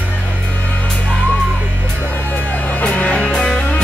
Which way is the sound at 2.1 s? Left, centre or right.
Left.